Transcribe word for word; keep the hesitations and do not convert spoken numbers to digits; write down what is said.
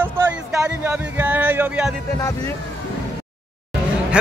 दोस्तों इस गाड़ी में अभी गए हैं योगी आदित्यनाथ जी।